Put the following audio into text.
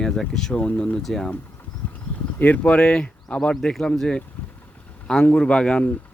Miyazaki সহ অন্যান্য যে আম। এরপরে আবার দেখলাম যে আঙ্গুর বাগান।